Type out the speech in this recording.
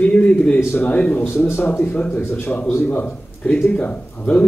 Chvíli, kdy se najednou v 70. letech začala ozývat kritika a velmi